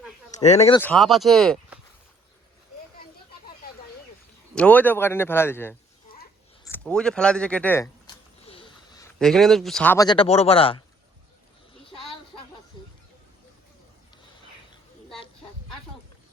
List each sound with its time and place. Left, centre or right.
0.3 s speech: left
0.8 s speech: centre
4.5 s speech: centre
11.9 s a sound: centre